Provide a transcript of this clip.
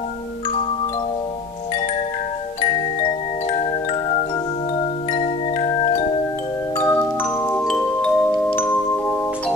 (no speech)